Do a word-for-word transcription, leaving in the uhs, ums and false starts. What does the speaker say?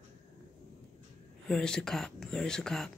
Where is the cop? Where is the cop?